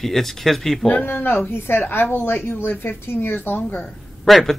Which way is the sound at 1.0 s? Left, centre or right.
Left.